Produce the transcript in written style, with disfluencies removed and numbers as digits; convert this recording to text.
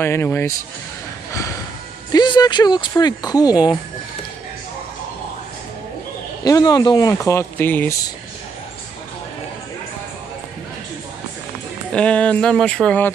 Anyways, these actually looks pretty cool. Even though I don't want to collect these. And not much for Hot